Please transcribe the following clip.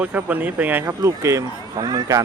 ค้ชครับวันนี้เป็นไงครับรูปเกมของเมืองกาญ